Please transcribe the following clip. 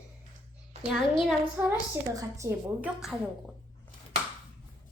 양이랑 설아 씨가 같이 목욕하는 곳.